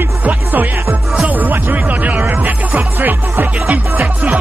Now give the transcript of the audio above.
What so yeah? So what you read on your rap from street? Take it easy, sexy.